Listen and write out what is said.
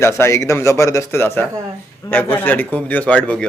असा एकदम जबरदस्त असा. या गोष्टीसाठी खूप दिवस वाट बघूया.